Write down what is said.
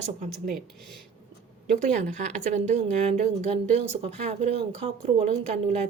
สบความสำเร็จ ยกตัวอย่างนะคะ อาจจะเป็นเรื่องงานเรื่องเงินเรื่องสุขภาพเรื่องครอบครัวเรื่องการดูแล